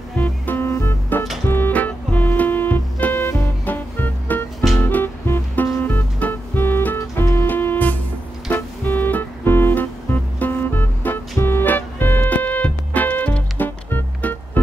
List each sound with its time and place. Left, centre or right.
0.2 s music: left